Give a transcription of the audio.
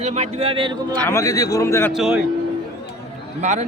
আমাকে দিয়ে গরম দেখাচ্ছ ওই। মারেন।